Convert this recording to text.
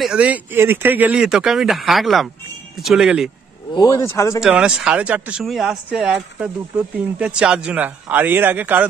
এদিক থেকে গেলি, তোকে আমি হাঁকলাম, তুই চলে গেলি। ওই যে ছাদে থেকে মানে 4:30টার সময় আসছে, একটা দুটো তিনটে চারজনা, আর এর আগে কারো।